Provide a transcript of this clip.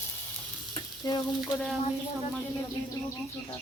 এরকম করে আমি সব মাছগুলো দিয়ে দেবো কিছুটা।